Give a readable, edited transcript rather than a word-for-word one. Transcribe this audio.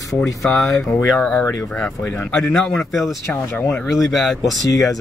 45. Well, we are already over halfway done. I do not want to fail this challenge. I want it really bad. We'll see you guys